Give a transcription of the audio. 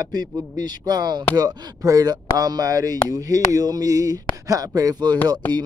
People be strong. Help. Pray to Almighty, you heal me. I pray for help.